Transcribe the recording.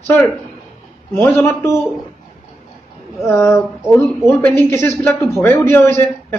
Sir, মই জনাততো old pending কেচেছবিলাকতো ভগাইও দিয়া হৈছে।